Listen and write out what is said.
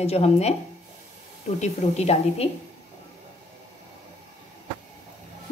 जो हमने tutti frutti डाली थी।